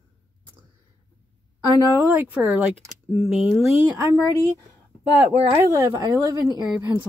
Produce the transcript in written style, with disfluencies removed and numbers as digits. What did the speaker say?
I know, like, for, like, mainly I'm ready, but where I live in Erie, Pennsylvania.